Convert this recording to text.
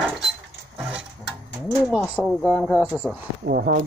Mama, so gone across this.